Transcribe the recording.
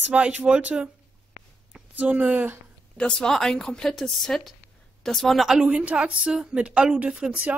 Zwar, ich wollte so eine, das war ein komplettes Set. Das war eine Alu-Hinterachse mit Alu-Differential.